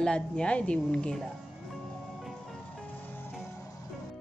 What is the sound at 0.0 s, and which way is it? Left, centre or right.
Speech, centre.